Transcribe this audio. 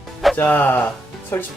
자, 설치.